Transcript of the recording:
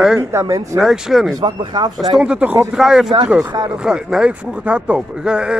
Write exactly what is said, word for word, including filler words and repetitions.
Niet naar mensen Nee, ik schreeuw niet. Die zwak begaafd zijn. Stond het toch op? Draai even terug. Ga, nee, ik vroeg het hardop. Ga,